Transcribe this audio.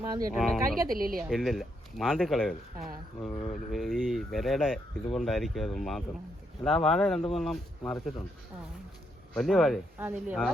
മാന്തിയിട്ടുണ്ട്. കഴിക്കത്തില്ലേ? ഇല്ലില്ല, മാന്തി കളയത്. ഈ വിരയുടെ ഇതുകൊണ്ടായിരിക്കും അത് മാത്രം. അല്ല, ആ വാഴ രണ്ട് മൂന്നെണ്ണം മറിച്ചിട്ടുണ്ട്. വലിയ വാഴ. ആന്നില്ലേ?